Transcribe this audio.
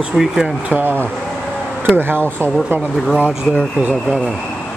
This weekend to the house. I'll work on it in the garage there because I've got a